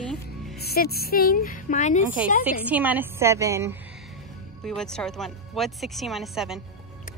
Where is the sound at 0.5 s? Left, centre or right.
Left.